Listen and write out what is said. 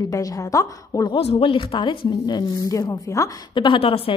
الباج هذا وال rose هو اللي اختاريت من نديرهم فيها. دابا هذا راه.